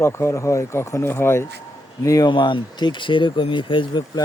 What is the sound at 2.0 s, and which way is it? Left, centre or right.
Speech, left.